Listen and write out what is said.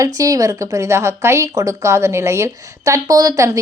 இவருக்கு பெரிதாக கை கொடுக்காத நிலையில் தற்போது தனது